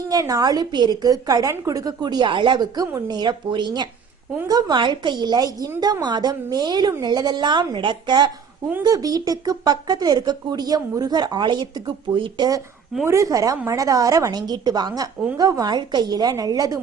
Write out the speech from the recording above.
நீங்க 4 பேருக்கு கடன் கொடுக்கக்கூடிய அளவுக்கு முன்னேற போறீங்க. உங்க வாழ்க்கையில இந்த மாதம் மேலும் நல்லதெல்லாம் நடக்க உங்க வீட்டுக்கு பக்கத்துல இருக்கக்கூடிய முருகர் ஆலயத்துக்கு போயிட்டு முருகரை மனதார வணங்கிட்டு வாங்க. உங்க வாழ்க்கையில நல்லது.